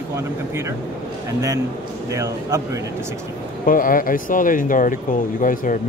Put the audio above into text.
Quantum computer, and then they'll upgrade it to 64. But I saw that in the article you guys are